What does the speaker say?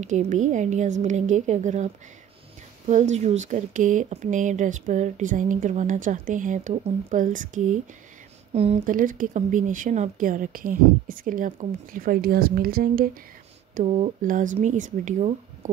के भी आइडियाज़ मिलेंगे कि अगर आप पर्ल्स यूज़ करके अपने ड्रेस पर डिज़ाइनिंग करवाना चाहते हैं तो उन पर्ल्स की कलर के कम्बिनेशन आप क्या रखें, इसके लिए आपको मुख्तलिफ आइडियाज़ मिल जाएंगे। तो लाज़मी इस वीडियो को।